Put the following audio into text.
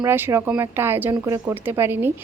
আমরা সেরকম একটা আয়োজন করে করতে পারিনি।